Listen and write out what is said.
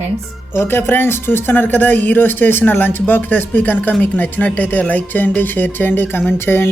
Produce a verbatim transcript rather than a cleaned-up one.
Friends. Okay friends, చూస్తున్నారు కదా, ఈరోజు చేసిన lunch box recipe కనుక మీకు నచ్చినట్టయితే లైక్ చేయండి, షేర్ చేయండి, కమెంట్ చేయండి.